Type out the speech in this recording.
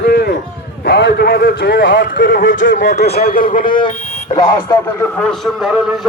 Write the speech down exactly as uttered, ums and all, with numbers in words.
ভাই, তোমাদের জোর হাত করে বলছে, মোটর সাইকেল গুলি রাস্তা থেকে পশ্চিম ধারে নিয়ে।